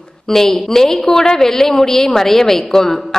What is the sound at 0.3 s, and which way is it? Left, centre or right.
A woman's voice, centre.